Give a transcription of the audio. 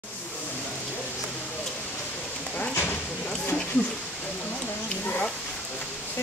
Правильно? Выбрасываем. Ну да. Не дурак.